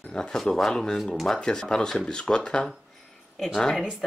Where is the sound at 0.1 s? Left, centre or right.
Centre.